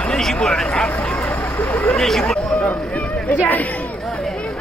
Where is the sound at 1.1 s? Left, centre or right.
Left.